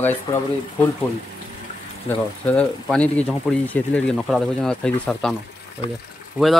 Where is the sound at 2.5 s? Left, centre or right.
Centre.